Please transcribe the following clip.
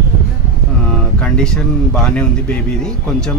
Condition బాగానే ఉంది బేబీది. కొంచెం.